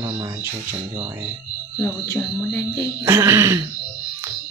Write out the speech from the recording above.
No mas ntshe tseem yuav los kuv tseem mus da dej.